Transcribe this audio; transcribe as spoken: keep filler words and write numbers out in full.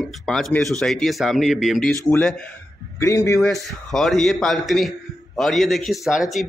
पाँच में ये सोसाइटी है, सामने ये B M D school है, ग्रीन व्यू है और ये बालकनी और ये देखिए सारा चीज़।